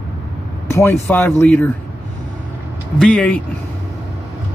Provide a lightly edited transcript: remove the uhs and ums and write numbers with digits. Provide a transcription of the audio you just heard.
0.5 liter V8.